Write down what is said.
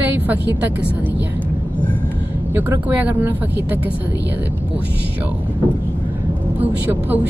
Y fajita quesadilla. Yo creo que voy a agarrar una fajita quesadilla de pollo. Pollo, pollo.